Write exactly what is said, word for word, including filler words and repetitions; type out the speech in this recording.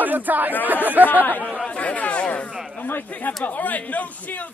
All right, no shield.